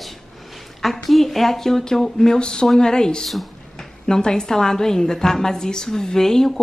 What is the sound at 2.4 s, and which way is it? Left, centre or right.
A woman's voice, left.